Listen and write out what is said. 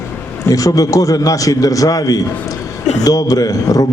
Якщо би кожен в нашій державі добре робив.